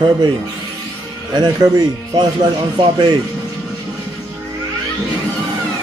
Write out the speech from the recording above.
Kirby. And then Kirby, Final Smash on Foppy.